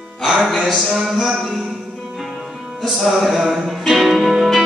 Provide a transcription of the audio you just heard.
I guess I'm happy as I am.